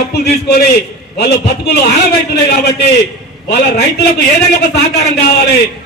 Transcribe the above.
అప్పులు తీసుకొని వాళ్ళ బతుకులు ఆగమవుతున్నాయి కాబట్టి వాళ్ళ రైతులకు ఏదైనా ఒక సహకారం కావాలి.